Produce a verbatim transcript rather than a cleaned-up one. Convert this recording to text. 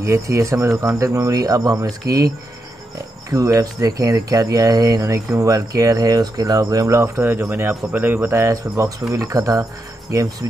ये थी S M S और कॉन्टैक्ट मेमोरी। अब हम इसकी क्यू ऐप्स देखें क्या दिया है इन्होंने। Q mobile care है, उसके अलावा गेम लॉफ्ट है जो मैंने आपको पहले भी बताया, इस पर बॉक्स पे भी लिखा था, गेम्स भी।